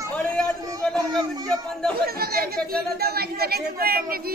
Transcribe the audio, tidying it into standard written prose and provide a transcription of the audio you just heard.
बड़े आदमी को लड़का बिटिया 15-25 ट्रैक्टर चलत।